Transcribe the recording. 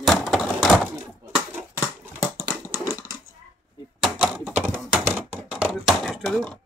ಎಷ್ಟದು?